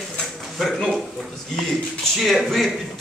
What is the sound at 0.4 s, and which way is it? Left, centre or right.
A man's voice, centre.